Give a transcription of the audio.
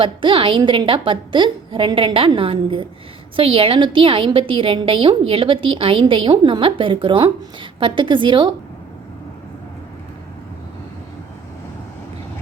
10, 5 2 10, 2 2 4. So 752ஐயும் 75ஐயும் நம்ம பெருக்கிறோம். 10க்கு 0.